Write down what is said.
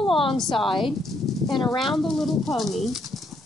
Alongside and around the little pony.